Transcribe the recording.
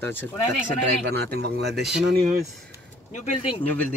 Sa taxi driver natin Bangladesh. New building. New building.